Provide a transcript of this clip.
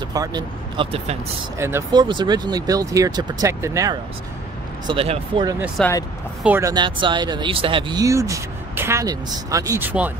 Department of Defense. And the fort was originally built here to protect the Narrows. So they'd have a fort on this side, a fort on that side, and they used to have huge cannons on each one.